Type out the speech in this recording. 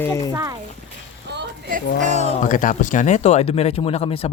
Wow. Pagkatapos nga nito ay dumiretso muna kami sa